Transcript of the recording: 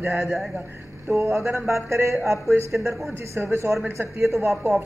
जाएगा। तो अगर हम बात करें आपको इसके अंदर कौन सी सर्विस और मिल सकती है, तो वो आपको।